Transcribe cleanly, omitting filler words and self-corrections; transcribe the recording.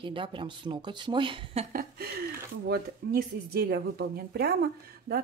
Да, прям с ноготь с мой. Вот, низ изделия выполнен прямо, да.